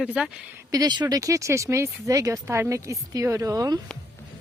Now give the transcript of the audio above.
Güzel. Bir de şuradaki çeşmeyi size göstermek istiyorum.